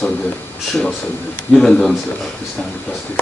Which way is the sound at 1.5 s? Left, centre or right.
Centre.